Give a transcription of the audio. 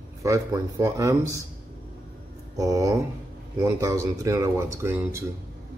5.4 amps or 1300 watts going into.